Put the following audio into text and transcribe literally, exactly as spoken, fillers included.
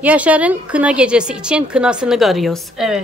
Yaşar'ın kına gecesi için kınasını karıyoruz. Evet.